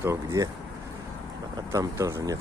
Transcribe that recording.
Кто где. А там тоже нет.